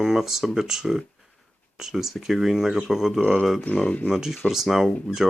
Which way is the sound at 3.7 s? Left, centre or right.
Left.